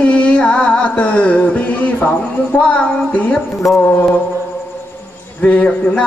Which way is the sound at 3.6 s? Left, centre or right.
Centre.